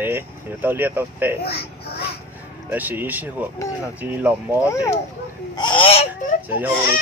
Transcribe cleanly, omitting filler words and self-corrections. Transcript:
Yuav tau liaj tau teb, tab sis ib sij huam kuv tij laug cia li los mob ces xyov yog ua li.